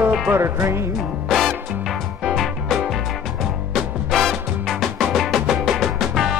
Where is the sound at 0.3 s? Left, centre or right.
Right.